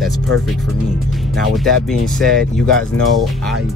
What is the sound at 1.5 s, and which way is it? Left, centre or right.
Speech, centre.